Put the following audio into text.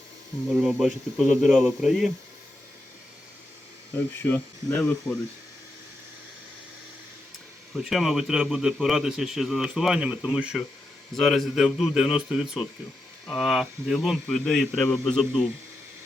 Можемо бачити, позадирало краї. Так що не виходить. Хоча, мабуть, треба буде поратися ще з налаштуваннями, тому що зараз іде обдув 90%. А нейлон, по ідеї, треба без обдуву.